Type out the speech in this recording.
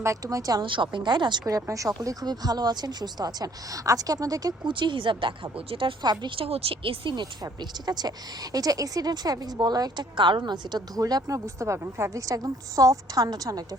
Back to my channel Shopping Guide. আশা করি আপনারা সকলেই খুবই ভালো আছেন, সুস্থ আছেন। আজকে আপনাদেরকে কুচি হিজাব দেখাবো, যেটার ফ্যাব্রিক্সটা হচ্ছে AC net fabric, ঠিক আছে? এটা AC net fabrics বলার একটা কারণ আছে, এটা ধরলে আপনারা বুঝতে পারবেন ফ্যাব্রিক্সটা একদম সফট, ঠান্ডা ঠান্ডা একটা।